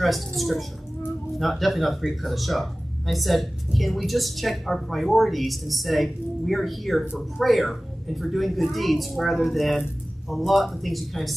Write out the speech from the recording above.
Addressed in Scripture. Definitely not the Brit Chadashah. I said, can we just check our priorities and say we are here for prayer and for doing good deeds rather than a lot of the things you kind of